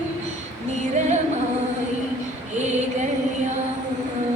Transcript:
നിറമായി ഏകയാ.